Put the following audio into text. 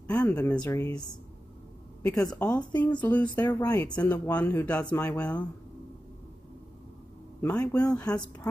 and the miseries, because all things lose their rights in the one who does my will. My will has